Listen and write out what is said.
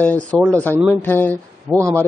Solved assignment हैं वो हमारे।